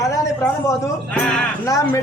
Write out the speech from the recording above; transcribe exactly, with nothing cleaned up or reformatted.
అదాని ప్రాణం పోదు నా.